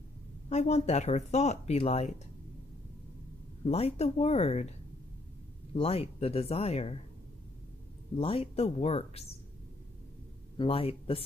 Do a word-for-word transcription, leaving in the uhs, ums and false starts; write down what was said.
I want that her thought be light. Light the word, light the desire, light the works, light the